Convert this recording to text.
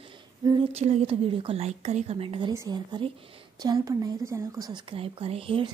Video अच्छी लगी तो वीडियो को लाइक करें, कमेंट करें, शेयर करें। चैनल पर नए तो चैनल को सब्सक्राइब करें। हेयर।